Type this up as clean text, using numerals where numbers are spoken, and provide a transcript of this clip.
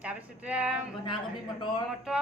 তাৰপিছতে বন্ধাকবি, motor. Motor.